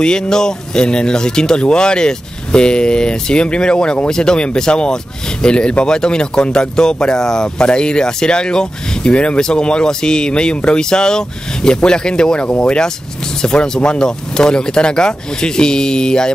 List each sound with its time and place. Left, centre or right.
0.0 s speech: centre